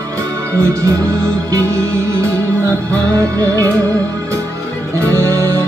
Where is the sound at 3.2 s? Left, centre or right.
Right.